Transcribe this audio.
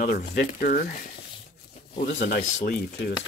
Another Victor. Oh, this is a nice sleeve, too. It's